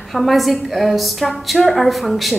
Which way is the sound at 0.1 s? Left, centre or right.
Centre.